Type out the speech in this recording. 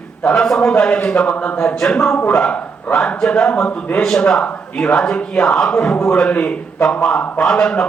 ತಳ ಸಮುದಾಯದಿಂದ ಬಂದಂತಹ ಜನರು ಕೂಡ ರಾಜ್ಯದ ಮತ್ತು ದೇಶದ ಈ ರಾಜಕೀಯ ಆಗುಹೋಗುಗಳಲ್ಲಿ ತಮ್ಮ ಪಾಲನ್ನ.